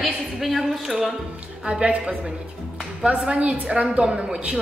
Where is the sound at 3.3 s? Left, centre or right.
Right.